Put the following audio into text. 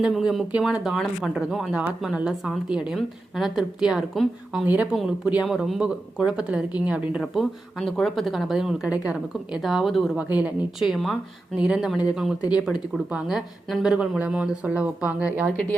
இந்த மிக முக்கியமான தானம் பண்ணுறதும் அந்த ஆத்மா நல்லா சாந்தி அடையும், நல்லா திருப்தியாக இருக்கும். அவங்க இறப்பு உங்களுக்கு புரியாமல் ரொம்ப குழப்பத்தில் இருக்கீங்க அப்படின்றப்போ அந்த குழப்பத்துக்கான பதில் உங்களுக்கு கிடைக்க ஆரம்பிக்கும். ஏதாவது ஒரு வகையில் நிச்சயமாக அந்த இறந்த மனிதர்கள் உங்களுக்கு தெரியப்படுத்தி கொடுப்பாங்க. நண்பர்கள் மூலமாக வந்து சொல்ல வைப்பாங்க. யார்கிட்டயும்.